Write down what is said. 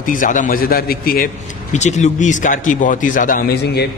ही ज़्यादा मज़ेदार दिखती है। पीछे की लुक भी इस कार की बहुत ही ज़्यादा अमेजिंग है।